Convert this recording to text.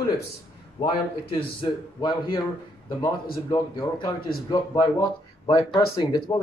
Lips. While here the mouth is blocked, the oral cavity is blocked by what? By pressing the tip of